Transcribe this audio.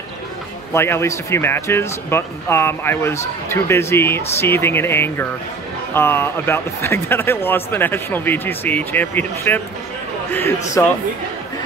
Like, at least a few matches, but I was too busy seething in anger about the fact that I lost the National VGC Championship. So.